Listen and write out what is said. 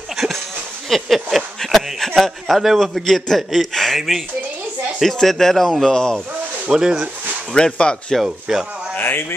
I never forget that. Amy. He said that on the, what is it? Red Fox Show. Yeah. Amy.